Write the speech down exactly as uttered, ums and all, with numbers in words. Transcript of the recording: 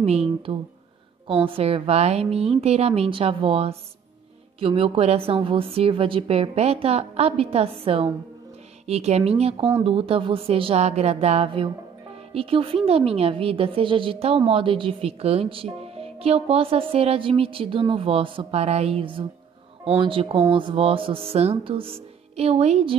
Conservai-me inteiramente a vós, que o meu coração vos sirva de perpétua habitação, e que a minha conduta vos seja agradável, e que o fim da minha vida seja de tal modo edificante que eu possa ser admitido no vosso paraíso, onde com os vossos santos eu hei de